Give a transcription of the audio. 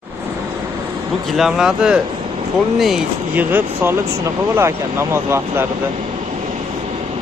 Bu gilamlarni polni yig'ib solib shunaqa bo'lar ekan namoz vaqtlarida.